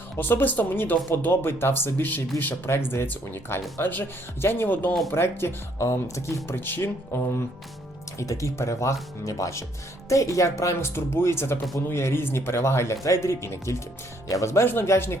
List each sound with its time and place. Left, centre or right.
0.2 s speech: left
8.2 s speech: left